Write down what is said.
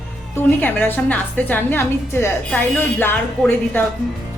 তো উনি ক্যামেরার সামনে আসতে চাননি। আমি চাইলেও ব্লার করে দিতাম।